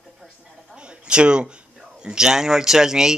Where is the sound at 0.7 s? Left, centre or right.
Centre.